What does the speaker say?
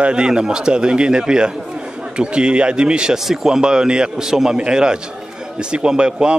Na maustadhi wengine pia, tukiadhimisha siku ambayo ni ya kusoma Miraj. Ni siku ambayo kwa